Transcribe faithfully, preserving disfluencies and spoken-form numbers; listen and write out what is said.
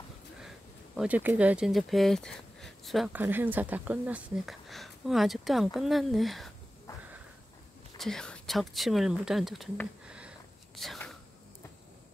어저께까지 이제 배 수확하는 행사 다 끝났으니까. 어, 아직도 안 끝났네. 적침을 무단적 줬네.